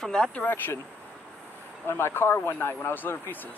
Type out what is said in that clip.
From that direction on my car one night when I was delivering pizzas.